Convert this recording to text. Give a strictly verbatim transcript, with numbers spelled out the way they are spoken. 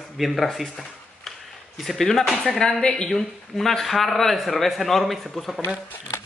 Bien racista. Y se pidió una pizza grande y un- una jarra de cerveza enorme y se puso a comer.